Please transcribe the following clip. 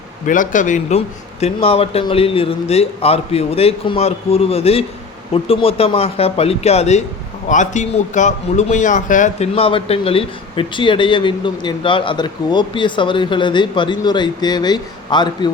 விளக்க வேண்டும். தென் மாவட்டங்களில் இருந்து ஆர்.பி. உதயகுமார் கூறுவது ஒட்டுமொத்தமாக பலிக்காது. அதிமுக முழுமையாக தென் மாவட்டங்களில் வெற்றியடைய வேண்டும் என்றால் அதற்கு ஓபிஎஸ் அவர்களது பரிந்துரை தேவை. ஆர்.பி.